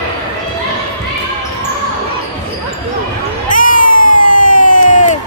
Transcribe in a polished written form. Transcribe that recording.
Hey!